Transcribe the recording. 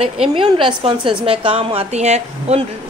Immune responses में काम आती हैं। उन।